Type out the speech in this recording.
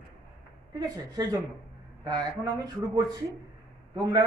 ঠিক আছে, সেই জন্য। তা এখন আমি শুরু করছি, তোমরা।